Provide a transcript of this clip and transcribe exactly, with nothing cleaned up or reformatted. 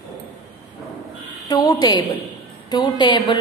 Two table. Two table.